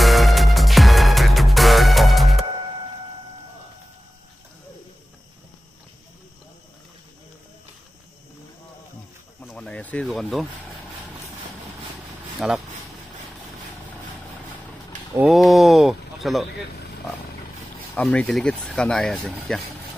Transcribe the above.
Manu khan ahi ase etu khan toh. Alak. Oh, chalo. Amri delegates khan ahi ase etia.